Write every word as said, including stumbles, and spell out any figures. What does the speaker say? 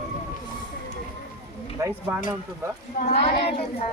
Rice బాగానే ఉంటుందా?